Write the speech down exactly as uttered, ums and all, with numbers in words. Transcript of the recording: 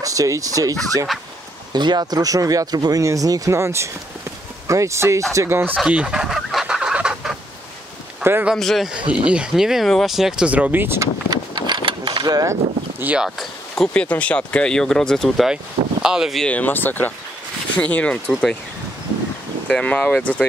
Idźcie, idźcie, idźcie. Wiatru, szum wiatru powinien zniknąć. No idźcie, idźcie, gąski. Powiem wam, że nie wiem właśnie, jak to zrobić. Że jak kupię tą siatkę i ogrodzę tutaj, ale wieje, masakra. Milon tutaj. Te małe tutaj.